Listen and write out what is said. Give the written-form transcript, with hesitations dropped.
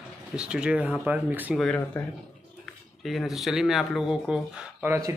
Studio, यहाँ पर mixing वगैरह होता है, ठीक है ना। तो चलिए मैं आप लोगों को और अच्छी।